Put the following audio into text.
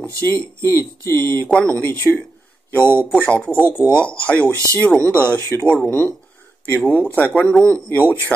西以及关陇地区有不少诸侯国，还有西戎的许多戎，比如在关中有犬。